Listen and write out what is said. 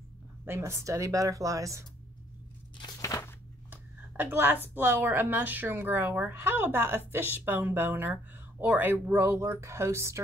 They must study butterflies. A glass blower, a mushroom grower. How about a fishbone boner or a roller coaster?